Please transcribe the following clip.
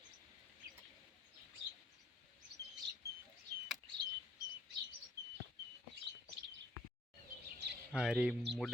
હારી.